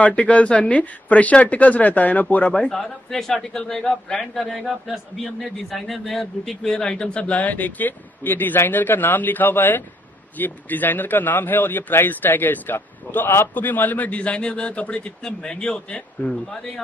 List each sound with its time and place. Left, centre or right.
0.0 s a man's voice: left
2.6 s a man's voice: centre
6.7 s a man's voice: centre
7.2 s a man's voice: left; by 16.8 s centre